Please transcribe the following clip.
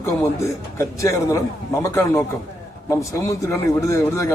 நோக்கம் வந்து கட்சியாக இருந்தாலும் நமக்கான நோக்கம், நம் சமூகத்திற்கான விடுதலை.